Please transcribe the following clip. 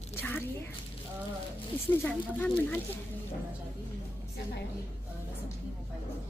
जा रही है, इसने जाने का प्लान बना लिया।